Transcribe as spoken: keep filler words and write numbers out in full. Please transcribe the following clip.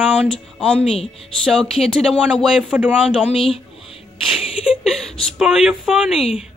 Round on me. So can you take that one away for the round on me? Spawner, you're funny.